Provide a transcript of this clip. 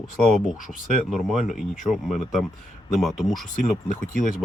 Слава Богу, що все нормально і нічого в мене там нема. Тому що сильно б не хотілося б.